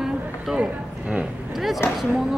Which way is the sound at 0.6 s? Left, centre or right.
Centre.